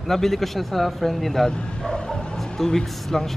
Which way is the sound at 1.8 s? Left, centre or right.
Centre.